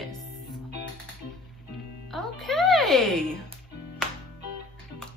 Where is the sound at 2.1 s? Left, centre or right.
Centre.